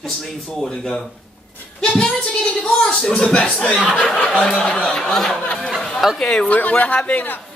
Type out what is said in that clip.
Just lean forward and go, "Your parents are getting divorced!" It was the best thing I've ever done. Okay, we're having.